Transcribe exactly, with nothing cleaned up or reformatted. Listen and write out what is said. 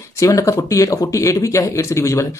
Seven रखा forty eight और forty eight भी क्या है, एट से डिविजिबल है।